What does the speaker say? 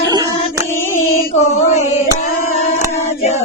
નથી કોઈ રાજ.